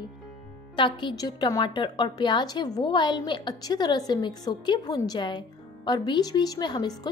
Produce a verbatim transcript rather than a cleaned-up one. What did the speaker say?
ताकि जो टमाटर और प्याज है वो ऑयल में अच्छी तरह से मिक्स होके भुन जाए। और बीच बीच में हम इसको